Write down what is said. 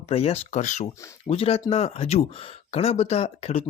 પ્રયાસ કરશું. ગુજરાતના હજુ ઘણા બધા ખેડૂત.